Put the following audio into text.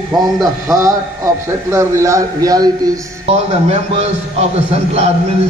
From the heart of secular realities, all the members of the Central Administration.